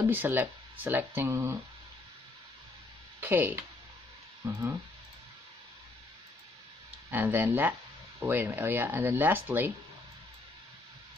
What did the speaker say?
Be selecting K. And then wait a minute, oh yeah, and then lastly,